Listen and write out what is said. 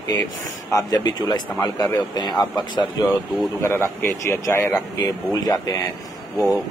कि आप जब भी चूल्हा इस्तेमाल कर रहे होते हैं, आप अक्सर जो दूध वगैरह रख के या चाय रख के भूल जाते हैं, वो।